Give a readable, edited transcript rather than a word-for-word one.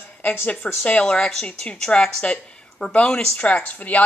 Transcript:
Exit for Sale are actually two tracks that were bonus tracks for the